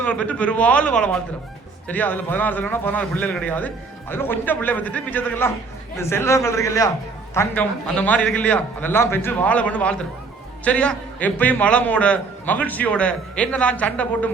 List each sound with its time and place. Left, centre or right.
0.0 s a man's voice: centre